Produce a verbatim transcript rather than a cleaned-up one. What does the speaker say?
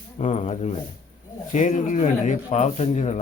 ಹಾಂ, ಅದ್ರ ಮೇಲೆ ಚೇರ್ ಇರಲ್ವೇನ್ರಿ? ಪಾವು ತಂದಿರಲ್ಲ.